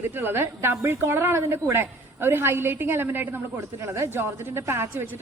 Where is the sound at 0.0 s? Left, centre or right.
Right.